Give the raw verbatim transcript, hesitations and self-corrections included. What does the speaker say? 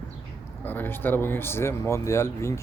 Arkadaşlar, bugün size Mondial Wing.